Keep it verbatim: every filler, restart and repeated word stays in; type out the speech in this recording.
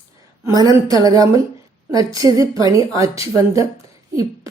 மனம் தளராமல் நற்செய்தி பணி ஆற்றி வந்த.